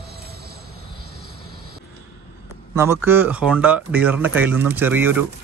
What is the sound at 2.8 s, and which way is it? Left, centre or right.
Speech, centre.